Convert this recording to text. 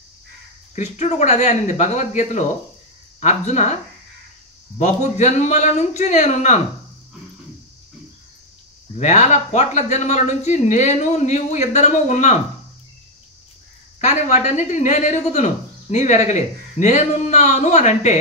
కృష్ణుడు కూడా అదే అనింది భగవద్గీతలో, అర్జున బహుజన్మల నుంచి నేనున్నాను, వేల కోట్ల జన్మల నుంచి నేను నీవు ఇద్దరము ఉన్నాం, కానీ వాటన్నిటిని నేను ఎరుగుదును, నీవు ఎరగలేదు. నేనున్నాను అని అంటే.